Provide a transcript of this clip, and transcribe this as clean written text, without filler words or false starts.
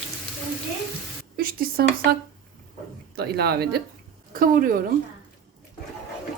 3 diş sarımsak da ilave edip kavuruyorum.